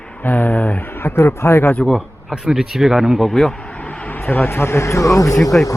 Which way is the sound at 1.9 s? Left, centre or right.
Centre.